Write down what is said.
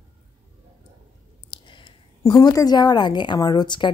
ঘুমোতে যাওয়ার আগে আমার রোজকার